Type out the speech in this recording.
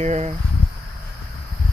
Here.